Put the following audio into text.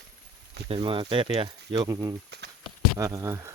Yan mga ka-area, yung